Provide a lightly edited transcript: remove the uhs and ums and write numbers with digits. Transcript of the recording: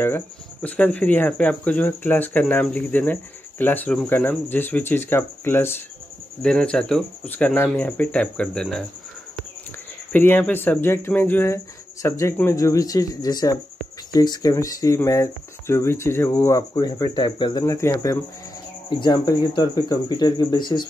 जाएगा। उसके बाद फिर यहाँ पे आपको जो है क्लास का नाम लिख देना है, क्लासरूम का नाम, जिस भी चीज़ का आप क्लास देना चाहते हो उसका नाम यहाँ पे टाइप कर देना है। फिर यहाँ पे सब्जेक्ट में जो है, सब्जेक्ट में जो भी चीज़, जैसे आप physics, chemistry, math जो भी चीज़ है वो आपको यहाँ पे टाइप कर देना है। तो यहाँ पे हम एग्जाम्पल के तौर पे कंप्यूटर के बेसिस।